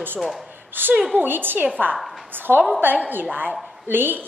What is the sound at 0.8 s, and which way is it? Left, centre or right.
Speech, right.